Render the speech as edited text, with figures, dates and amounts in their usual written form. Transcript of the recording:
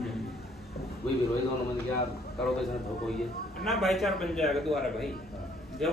वही भी रोई दोनों, मैंने क्या करो तो इसने धोखो ही है। ना, भाईचारा बन जाएगा दोबारा भाई। जब।